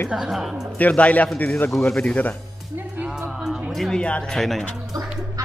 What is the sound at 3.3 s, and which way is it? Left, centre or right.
Music, centre.